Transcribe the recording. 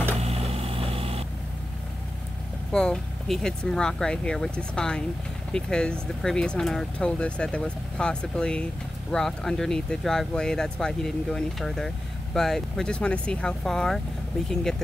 Well, he hit some rock right here, which is fine because the previous owner told us that there was possibly rock underneath the driveway. That's why he didn't go any further. But we just want to see how far we can get.